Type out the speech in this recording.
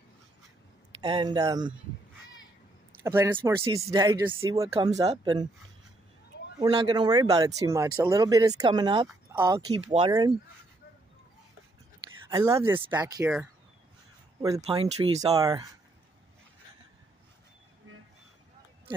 And I planted some more seeds today, just see what comes up, and we're not going to worry about it too much. A little bit is coming up. I'll keep watering. I love this back here where the pine trees are.